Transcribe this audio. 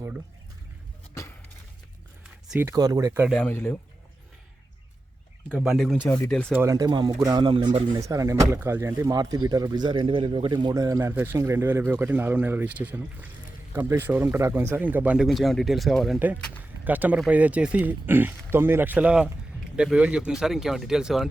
Board, seat కవర్లు కూడా ఎక్కడ డ్యామేజ్ లేవు. ఇంకా బండి గురించి ఏమైనా డీటెయిల్స్ కావాలంటే మా ముగ్గురు ఆనందం నెంబర్లు ఉన్నాయి సార్. ఆ నెంబర్లకు కాల్ చేయండి. మారుతి విటారా బ్రెజా, 2021 3 నెలల మ్యానుఫ్యాక్చరింగ్, 2021 4 నెలల registration, complete showroom track ఉంది సార్. ఇంకా బండి గురించి ఏమైనా డీటెయిల్స్ కావాలంటే కస్టమర్ ప్రైస్ వచ్చేసి 9,70,000 చెప్తుంది సార్. ఇంకేమైనా డీటెయిల్స్ కావాలంటే.